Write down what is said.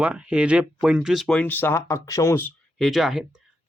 हे जे 25.6 अक्षांश हे जे आहे.